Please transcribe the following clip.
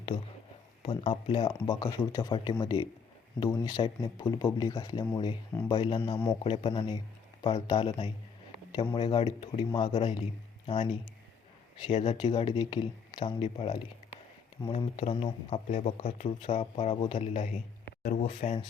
पण आपल्या बकासूरच्या फाटीमध्ये दोन्ही साईडने फुल पब्लिक असल्यामुळे बैलांना मोकळ्यापणाने पळता आलं नाही, त्यामुळे गाडी थोडी मागं राहिली आणि शेजारची गाडी देखील चांगली पळाली. त्यामुळे मित्रांनो, आपल्या बकासूरचा पराभव झालेला आहे. सर्व फॅन्स.